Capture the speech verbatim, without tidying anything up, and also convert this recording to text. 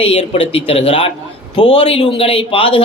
ஏற்படுத்தி தருகிறான். போரில் உங்களை பாதுகா.